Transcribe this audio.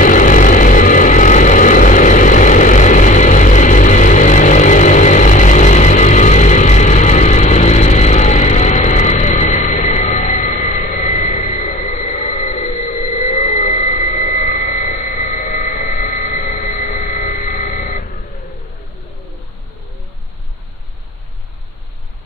(no speech)